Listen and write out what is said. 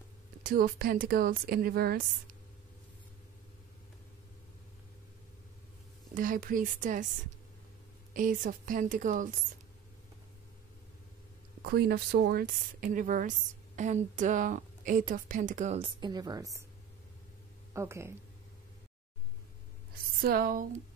Two of Pentacles in reverse, the High Priestess, Ace of Pentacles, Queen of Swords in reverse, and Eight of Pentacles in reverse. Okay. So